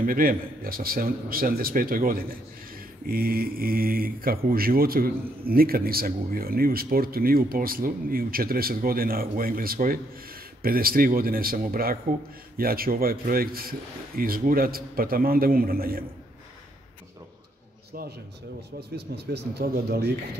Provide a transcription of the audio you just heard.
Mi je vrijeme, ja sam u 75. godini i kako u životu nikad nisam gubio, ni u sportu, ni u poslu, ni u 40 godina u Engleskoj, 53 godine sam u braku, ja ću ovaj projekt izgurat pa taman da umrem na njemu. Slažem se, evo, svi smo svjesni toga da Liku.